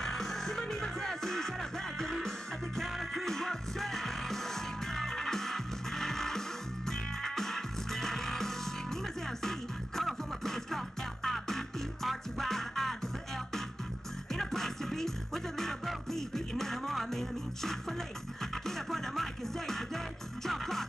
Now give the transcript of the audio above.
See my name is MC, shout out back to me. At the count of three, 1, 2. Nina's MC, coming from a place called Libertyville. In a place to be with a little Bo Peep beating in them arm, I mean Chick-fil-A. Get up on the mic and save the day. Jump up.